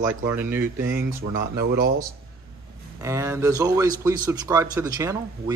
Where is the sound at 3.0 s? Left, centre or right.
Centre.